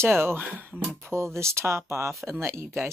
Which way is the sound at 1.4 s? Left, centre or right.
Right.